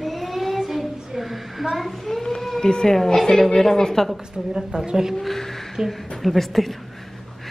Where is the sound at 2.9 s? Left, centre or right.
Centre.